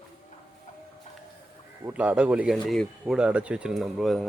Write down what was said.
வீட்டில் அடை கோழிக்காண்டி கூட அடைச்சி வச்சுருந்தேன் ப்ரோ.